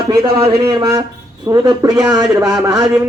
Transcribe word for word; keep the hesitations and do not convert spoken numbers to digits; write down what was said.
పీతవాసినే నమః, సూతప్రియాయ నమః, మహాదేవుని.